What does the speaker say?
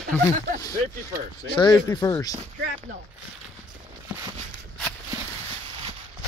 Safety first. Safety first. Shrapnel.